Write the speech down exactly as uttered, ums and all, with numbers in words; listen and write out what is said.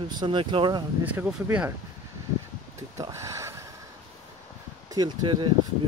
Husen är klara. Vi ska gå förbi här. Titta. Tillträde förbjudet.